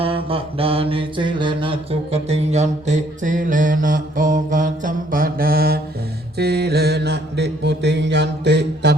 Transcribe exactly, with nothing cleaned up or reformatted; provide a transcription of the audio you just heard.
ปดานิสีเลนะสุขติยันติสีเลนะโภคสัมปดา สีเลนะดิปุติยันติต